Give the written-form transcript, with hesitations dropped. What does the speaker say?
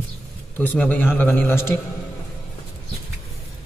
तो इसमें अब यहाँ लगानी है इलास्टिक।